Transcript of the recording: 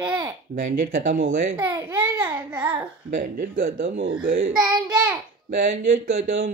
बैंडेड खत्म हो गए, बैंडेड खत्म हो गए, बैंडेड खत्म।